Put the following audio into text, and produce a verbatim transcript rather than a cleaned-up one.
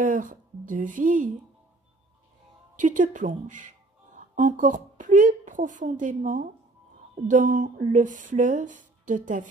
De vie, tu te plonges encore plus profondément dans le fleuve de ta vie.